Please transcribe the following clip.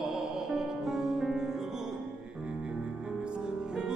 You.